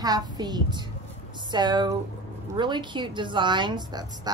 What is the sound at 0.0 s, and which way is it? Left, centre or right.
A woman's voice, centre.